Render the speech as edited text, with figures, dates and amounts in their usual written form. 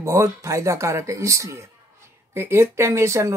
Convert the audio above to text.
बहुत फायदा कारक है, इसलिए कि एक टाइम ऐसा।